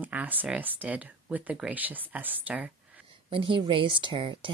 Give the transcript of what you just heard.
Ahasuerus did with the gracious Esther, when he raised her to